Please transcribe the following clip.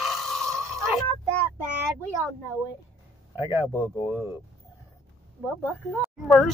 I'm not that bad. We all know it. I got buckle up. Well, buckle up.